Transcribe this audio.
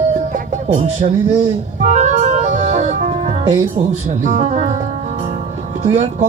পৌষালী রে, এই পৌষালী, তুই আর।